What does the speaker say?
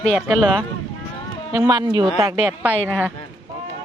แดดกันเหรอ ยังมันอยู่ตากแดดไปนะคะ